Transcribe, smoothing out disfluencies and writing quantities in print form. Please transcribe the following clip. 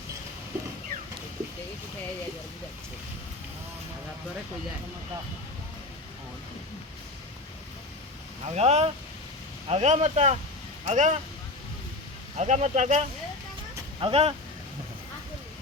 আলগা আলগা মাতা, আলগা আলগা মাতা, আলগা আলগা।